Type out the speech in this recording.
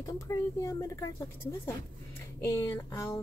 I'm crazy, I'm in the car talking to myself. And I'll